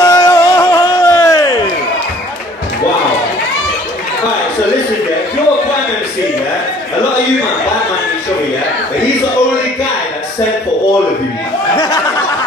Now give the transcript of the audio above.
Wow. Alright, so listen, yeah, if you're a grime MC, yeah, a lot of you man bad man each other, yeah, but he's the only guy that's sent for all of you.